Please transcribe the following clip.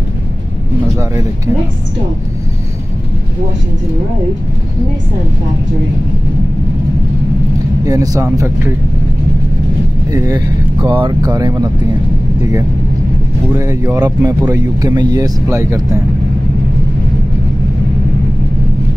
नज़ारे देखें। Next stop, Washington Road, Nissan Factory. ये निसान फैक्ट्री, ये कारें बनाती हैं, ठीक है। पूरे यूरोप में, पूरे यूके में ये सप्लाई करते हैं।